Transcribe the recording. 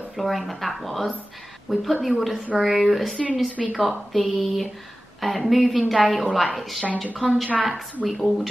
Flooring that was. We put the order through. As soon as we got the moving date or like exchange of contracts, we